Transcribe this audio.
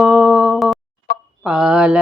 పాల.